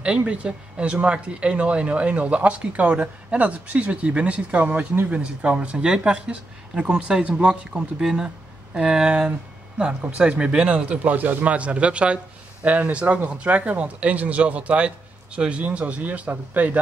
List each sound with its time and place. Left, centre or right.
0.2 s speech: right